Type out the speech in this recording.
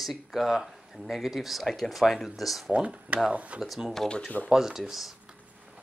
Basic negatives I can find with this phone. Now let's move over to the positives.